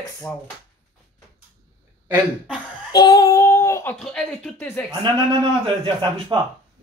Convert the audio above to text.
Waouh. Elle. Oh, entre elle et toutes tes ex. Ah non, non, non, non, ça bouge pas.